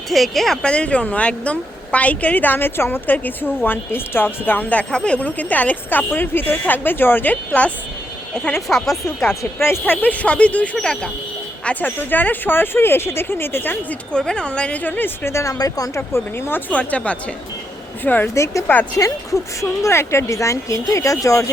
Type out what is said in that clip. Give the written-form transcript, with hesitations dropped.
থেকে আপনাদের জন্য একদম পাইকারি দামে চমৎকার কিছু one piece tops gown দেখাবো। এগুলো কিন্তু অ্যালেক্স কাপড়ের ভিতরে থাকবে, জর্জেট প্লাস এখানে ফাপা সিল্ক আছে। প্রাইস থাকবে সবই 200 টাকা। আচ্ছা, তো যারা সরাসরি এসে দেখে নিতে চান ভিজিট করবেন, অনলাইনের জন্য স্ক্রিনের নাম্বারে কন্ট্যাক্ট করবেন, ইমো হোয়াটসঅ্যাপ আছে। দেখতে পাচ্ছেন খুব সুন্দর একটা ডিজাইন কিন্তু এটা জর্জেট।